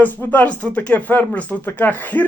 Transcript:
Господарство, таке фермерство, така хер.